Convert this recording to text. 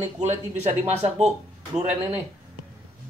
Ini kulitnya bisa dimasak, Bu, duren ini.